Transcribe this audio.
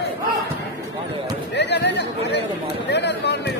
ले जा, ले जा।